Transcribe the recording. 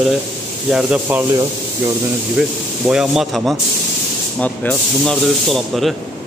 Böyle yerde parlıyor gördüğünüz gibi. Boya mat ama. Mat beyaz. Bunlar da üst dolapları.